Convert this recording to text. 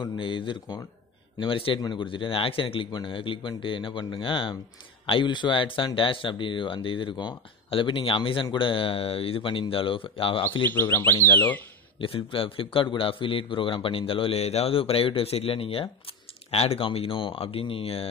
ஒன்று இது இருக்கும். இந்த மாதிரி ஸ்டேட்மெண்ட் கொடுத்துட்டு அந்த ஆக்ஷனை கிளிக் பண்ணுங்கள். கிளிக் பண்ணிட்டு என்ன பண்ணுங்க, I will show ads on dash அப்படி அந்த இது இருக்கும். அதை போய் நீங்கள் அமேசான் கூட இது பண்ணியிருந்தாலோ, அஃபிலியேட் ப்ரோக்ராம் பண்ணியிருந்தாலோ, இல்லை ஃப்ளிப்கார்ட் கூட அஃபிலியேட் ப்ரோக்ராம் பண்ணியிருந்தாலோ, இல்லை ஏதாவது ப்ரைவேட் வெப்சைட்டில் நீங்கள் ஆடு காமிக்கணும் அப்படின்னு நீங்கள்.